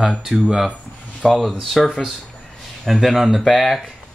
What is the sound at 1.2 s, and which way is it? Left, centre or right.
Speech, centre.